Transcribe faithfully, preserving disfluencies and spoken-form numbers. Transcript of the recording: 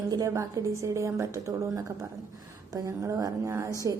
എങ്കിലേ ബാക്കി ഡിസൈഡ് ചെയ്യാൻ പറ്റത്തുള്ളൂ എന്നൊക്കെ പറഞ്ഞു. അപ്പോൾ ഞങ്ങൾ പറഞ്ഞു, ആ ശരി.